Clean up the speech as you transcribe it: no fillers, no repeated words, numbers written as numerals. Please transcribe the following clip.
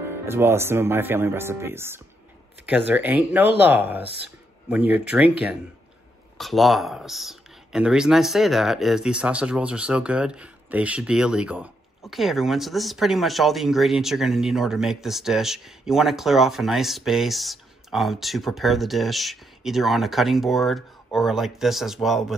as well as some of my family recipes. Because there ain't no laws when you're drinking Claws. And the reason I say that is these sausage rolls are so good, they should be illegal. Okay, everyone, so this is pretty much all the ingredients you're gonna need in order to make this dish. You wanna clear off a nice space to prepare the dish, either on a cutting board or like this as well.